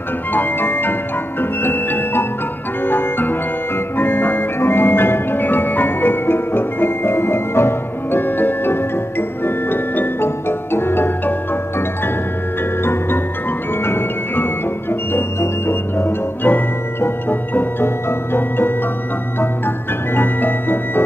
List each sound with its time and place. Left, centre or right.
0.3 s music: left
13.8 s music: left
20.2 s music: left